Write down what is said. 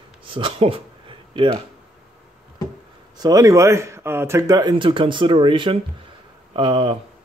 So, yeah. So anyway, take that into consideration.